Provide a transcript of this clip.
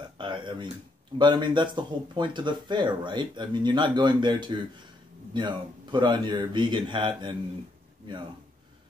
I mean, but I mean, that's the whole point of the fair, right? I mean, you're not going there to, put on your vegan hat and, you know,